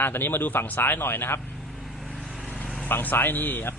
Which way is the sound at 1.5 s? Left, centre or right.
Centre.